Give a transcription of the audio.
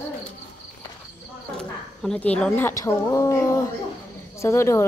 Nó chỉ lón hạ thấu. Sau đó.